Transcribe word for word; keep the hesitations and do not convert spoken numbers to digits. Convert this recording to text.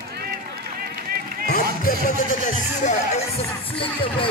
ആദ്യ പന്ത് തന്നെ Sura is a flick away.